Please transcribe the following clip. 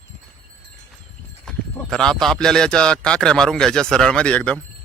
तर आता आपल्याला याच्या काकऱ्या मारून घ्यायच्या सरळमध्ये एकदम.